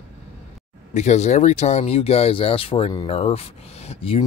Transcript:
Because every time you guys ask for a nerf, you